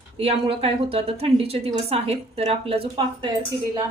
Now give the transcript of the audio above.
यामुळं काय होतं, आता थंडीचे दिवस आहेत तर आपला जो पाक तयार केलेला